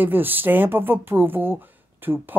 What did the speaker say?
Gave his stamp of approval to